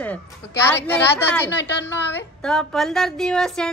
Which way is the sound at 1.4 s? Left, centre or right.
Left.